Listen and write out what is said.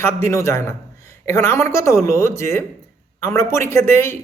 7 দিনও যায় না। এখন আমার কথা হলো যে আমরা পরীক্ষা দেই।